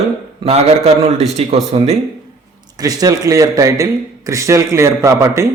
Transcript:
Nagar Kurnool district వస్తుంది. Crystal clear title, crystal clear property.